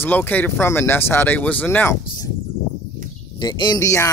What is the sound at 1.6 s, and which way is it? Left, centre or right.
Speech, left.